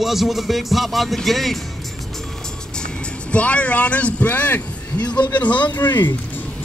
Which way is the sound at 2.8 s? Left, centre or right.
Centre.